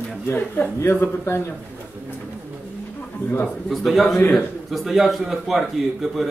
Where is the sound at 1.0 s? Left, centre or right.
Left.